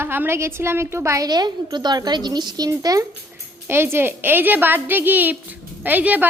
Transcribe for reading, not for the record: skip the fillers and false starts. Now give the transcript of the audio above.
আমরা গেছিলাম একটু বাইরে একটু দরকারি জিনিস কিনতে। এই যে বার্থডে গিফট, এই যে।